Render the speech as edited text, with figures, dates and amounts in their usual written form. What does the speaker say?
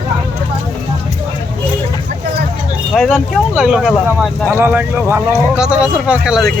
ভাইজান, কেমন লাগলো খেলা? ভালো লাগলো, ভালো। কত বছর পর খেলা দেখলি?